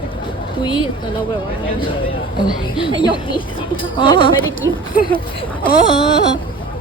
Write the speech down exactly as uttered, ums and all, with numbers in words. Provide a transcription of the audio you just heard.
อุ้ยแต่เราแบบว่า ให้ยกนี้ อ๋อ ไม่ได้กิน เออ